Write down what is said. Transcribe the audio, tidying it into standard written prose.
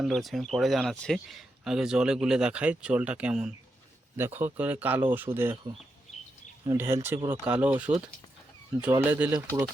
রয়েছে, আমি পরে জানাচ্ছি, আগে জলে গুলে দেখাই জলটা কেমন। দেখো করে কালো ওষুধ, দেখো আমি ঢেলছি পুরো কালো ওষুধ, জলে দিলে পুরো।